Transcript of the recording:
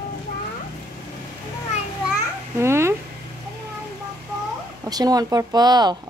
Ocean One Purple.